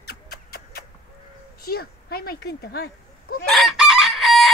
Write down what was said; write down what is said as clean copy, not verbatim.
Și eu, hai mai cântă, hai.